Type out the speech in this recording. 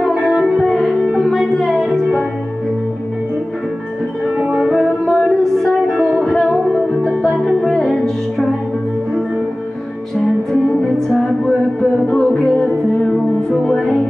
On the back of my daddy's bike, I wore a motorcycle helmet with a black and red stripe, chanting it's hard work but we'll get there all the way.